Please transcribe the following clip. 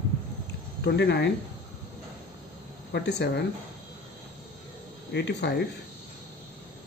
29, 47, 85.